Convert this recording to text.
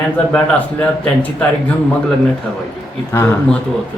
Band असल्या त्यांची तारीख घेऊन मग लग्न ठरवायचे, इतकं महत्व होतं.